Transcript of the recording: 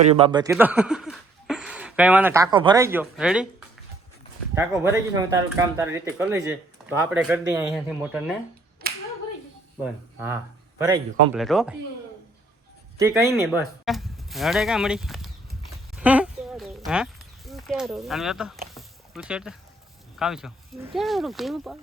બાબત કીધો કઈ વાંધો, ટાંકો ભરાઈ ગયો. રેડી, ટાંકો ભરાઈ ગયો છે. હવે તારું કામ તારી રીતે કરી લેજે. તો આપણે કરી દઈએ અહીંયાથી મોટરને બંધ. હા, ભરાઈ ગયું કમ્પ્લીટ હો ભાઈ. તે કઈ નહીં, બસ રડે કાં મળી? હા, આમ જતો પૂછે તો કામ છો.